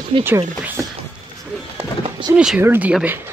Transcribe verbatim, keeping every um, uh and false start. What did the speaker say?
इसने छेड़ दिया, इसने छेड़ दिया बे।